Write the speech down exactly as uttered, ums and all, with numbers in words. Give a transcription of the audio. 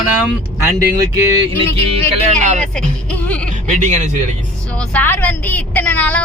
And எங்களுக்கு இன்னைக்கு கல்யாண நாள், வெட்டிங் ஆனிவர்சரி அன்னைக்கு. ஸோ சார் வந்து இத்தனை நாளா.